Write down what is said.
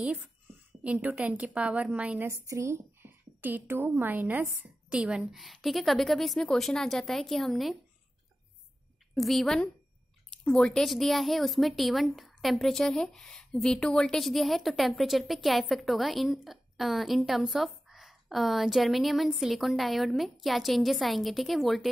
Into 10 की power -3 T2 minus T1। ठीक है, कभी कभी इसमें क्वेश्चन आ जाता है कि हमने V1 voltage दिया है, उसमें T1 temperature है, V2 voltage दिया है, तो टेम्परेचर पे क्या इफेक्ट होगा in terms of germanium and silicon diode में क्या चेंजेस आएंगे। ठीक है, वोल्टेज।